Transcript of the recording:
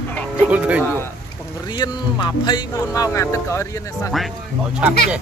ចូលទៅយក បង្រៀន24ម៉ោងអាទិត្យក៏ឲ្យរៀនដែរសិស្ស ឲ្យឆាប់ចេះ។